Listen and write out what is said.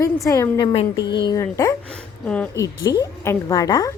Tiffins ఏంటి అంటే idli and vada.